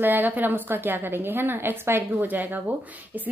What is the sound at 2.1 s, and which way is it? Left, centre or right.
Speech, right.